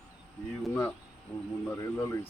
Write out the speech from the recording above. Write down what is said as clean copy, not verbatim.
ఈ ఉన్న 3-3.5 ఏళ్లలో ఈ